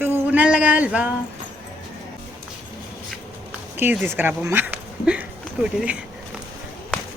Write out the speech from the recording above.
నల్లగా హల్వా. కీస్ తీసుకురా బొమ్మ స్కూటీది.